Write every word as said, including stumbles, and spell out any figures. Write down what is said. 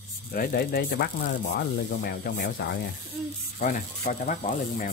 Để để để cho bắt nó bỏ lên con mèo cho mèo sợ nha. Ừ. Coi nè, coi cho bắt bỏ lên con mèo.